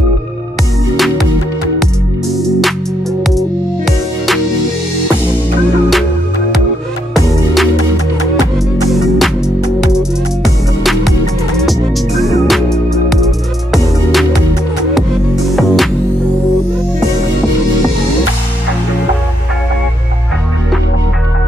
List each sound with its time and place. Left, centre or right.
0.9 s music: centre
3.3 s music: centre
8.9 s music: centre
15.5 s music: centre